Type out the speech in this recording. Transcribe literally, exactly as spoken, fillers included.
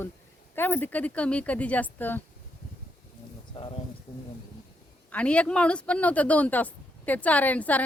काय माहिती, कधी कमी कधी जास्त. आणि एक माणूस पण नव्हता दोन तास ते चारण चारण.